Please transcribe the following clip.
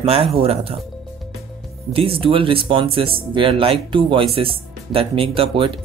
Admire हो रहा था। These dual responses were like two voices that make the poet.